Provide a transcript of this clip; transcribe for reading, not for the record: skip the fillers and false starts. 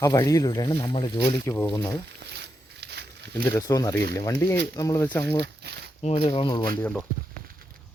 ആ വഴിയിലൂടെയാണ് നമ്മൾ ജോലിക്ക് പോകുന്നത്. എന്ത് രസമെന്നറിയില്ലേ. വണ്ടി നമ്മൾ വെച്ച് അങ്ങ് കാണുള്ളൂ. വണ്ടി കണ്ടോ?